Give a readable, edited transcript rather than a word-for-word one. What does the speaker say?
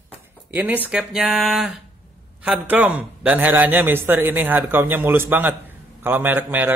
Ini skepnya hard chrome, dan herannya Mister ini hard chrome-nya mulus banget. Kalau merek-merek